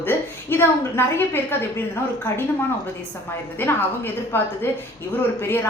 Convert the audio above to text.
இது அவங்க நிறைய பேருக்கு அது எப்படி இருந்ததுன்னா ஒரு கடினமான உபதேசமா இருந்தது. ஏன்னா அவங்க எதிர்பார்த்தது இவர் ஒரு பெரிய